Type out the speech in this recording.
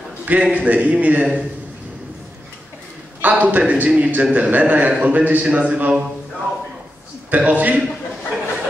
Piękne imię. A tutaj będziemy mieli dżentelmena, jak on będzie się nazywał? Teofil. Teofil?